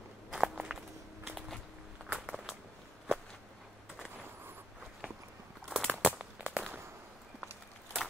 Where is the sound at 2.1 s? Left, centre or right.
Centre.